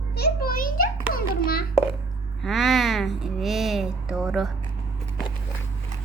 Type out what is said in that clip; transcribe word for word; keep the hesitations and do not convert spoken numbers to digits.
Hayır, bu oyuncak dondurma. Ha, evet, doğru.